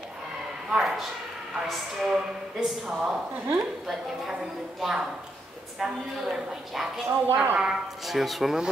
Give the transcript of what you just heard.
March are still this tall, but they're covered with down. It's about the color of my jacket. Oh, wow. See him swimming?